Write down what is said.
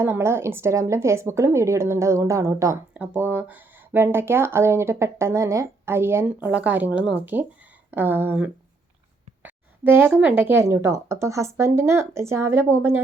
നമ്മൾ ഇൻസ്റ്റാഗ്രാമിലും ഫേസ്ബുക്കിലും വീഡിയോ ഇടുന്നുണ്ട്, അതുകൊണ്ടാണ് കേട്ടോ. അപ്പോൾ വെണ്ടയ്ക്ക അത് കഴിഞ്ഞിട്ട് പെട്ടെന്ന് തന്നെ അരിയാൻ ഉള്ള കാര്യങ്ങൾ നോക്കി. വേഗം വെണ്ടയ്ക്ക അരിഞ്ഞു കേട്ടോ. അപ്പോൾ ഹസ്ബൻഡിന് രാവിലെ പോകുമ്പോൾ ഞാൻ